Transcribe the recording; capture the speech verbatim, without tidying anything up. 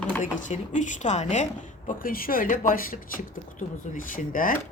Geçelim. üç tane bakın şöyle başlık çıktı kutumuzun içinden.